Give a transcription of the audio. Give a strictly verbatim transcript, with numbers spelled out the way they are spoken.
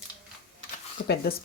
ఒక పెద్ద.